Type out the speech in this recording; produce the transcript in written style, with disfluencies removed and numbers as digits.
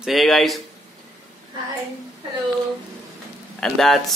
Say hey guys. Hi. Hello. And that's